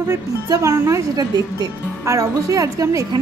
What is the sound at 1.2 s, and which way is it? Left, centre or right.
Speech, right.